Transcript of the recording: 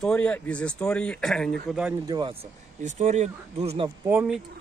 История, без истории никуда не деваться. Историю нужно помнить.